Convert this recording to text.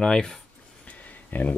Knife. And